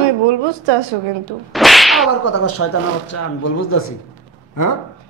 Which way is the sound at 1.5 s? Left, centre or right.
Centre.